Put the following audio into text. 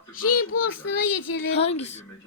Şimdi imposter'a geçelim. Hangisi?